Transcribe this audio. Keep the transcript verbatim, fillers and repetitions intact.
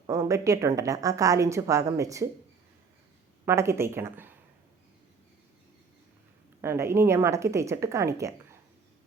വെട്ടിയിട്ടുണ്ടല്ലോ, ആ കാലിഞ്ച് ഭാഗം വെച്ച് മടക്കി തയ്ക്കണം. വേണ്ട, ഇനി ഞാൻ മടക്കി തയ്ച്ചിട്ട് കാണിക്കാം.